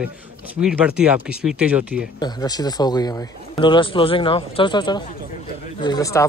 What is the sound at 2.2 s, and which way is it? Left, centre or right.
A man's voice, centre.